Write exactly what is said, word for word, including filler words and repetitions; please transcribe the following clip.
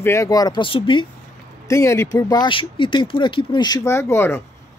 Vem agora para subir, tem ali por baixo e tem por aqui por onde a gente vai agora, ó.